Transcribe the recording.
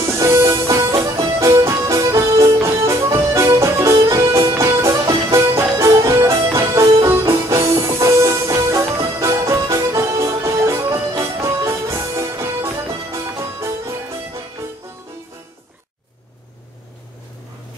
(no speech)